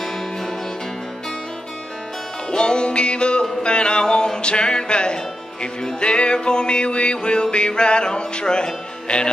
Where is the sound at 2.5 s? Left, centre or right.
Left.